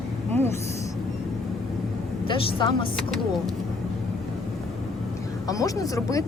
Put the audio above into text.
Мус. Те ж саме скло. А можна зробити.